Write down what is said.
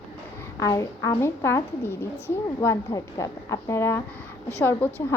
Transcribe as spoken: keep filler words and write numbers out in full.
আর আমের কাত দিয়ে দিচ্ছি one third cup. আপনারা সর্বোচ্চ।